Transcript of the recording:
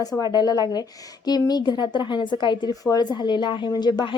असं वाटायला लागले की मी घरात राहण्याचं काहीतरी फळ झालेलं आहे, म्हणजे बाहेर.